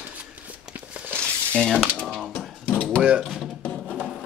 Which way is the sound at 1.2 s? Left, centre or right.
Left.